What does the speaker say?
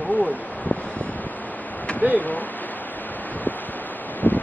There you go.